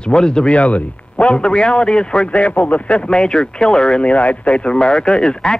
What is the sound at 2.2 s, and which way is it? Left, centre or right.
Speech, left.